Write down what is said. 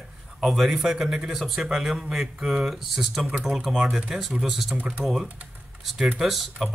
अब वेरीफाई करने के लिए सबसे पहले हम एक system control command देते हैं, sudo system control status।